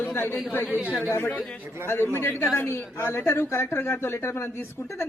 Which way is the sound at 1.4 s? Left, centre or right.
Centre.